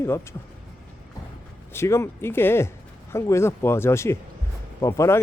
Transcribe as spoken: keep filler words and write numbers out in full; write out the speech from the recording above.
없죠. 지금 이게 한국에서 버젓이 뻔뻔하게.